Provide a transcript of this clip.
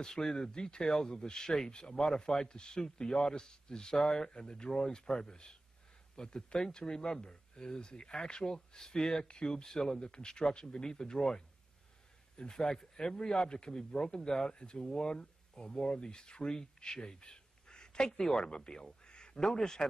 The details of the shapes are modified to suit the artist's desire and the drawing's purpose. But the thing to remember is the actual sphere, cube, cylinder construction beneath the drawing. In fact, every object can be broken down into one or more of these three shapes. Take the automobile. Notice how